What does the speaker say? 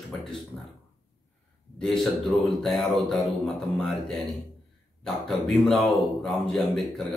పట్టిస్తున్నారు. దేశద్రోహులు తయారవుతారు మతం మారితే అని డాక్టర్ భీమరావు రామ్జీ అంబేద్కర్.